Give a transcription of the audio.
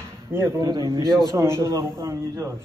Нет, он, это инвестиционно, я вот сейчас руками нельзя.